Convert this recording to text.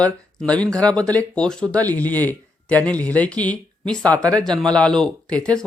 नवीन घराबद्दल एक पोस्टसुद्धा लिहिली आहे. त्याने लिहिलंय की, मी साताऱ्यात जन्माला आलो, तेथेच.